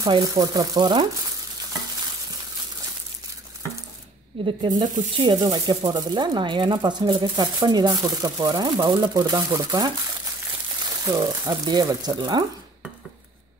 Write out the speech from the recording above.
Foil போட்டுற போகிறேன். இதுக்கு எந்த குச்சி எதுவும் வைக்க போகிறதில்ல நான், ஏன்னா பசங்களுக்கு கட் பண்ணி தான் கொடுக்க போகிறேன், பவுலில் போட்டு தான் கொடுப்பேன். ஸோ அப்படியே வச்சிடலாம்.